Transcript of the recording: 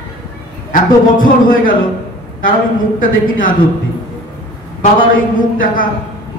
এত বছর হয়ে গেল, তার আমি মুখটা দেখিনি আজ অব্দি। বাবার ওই মুখ দেখা।